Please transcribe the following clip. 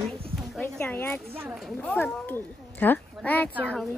我想要骑红色的。啊？我要骑红。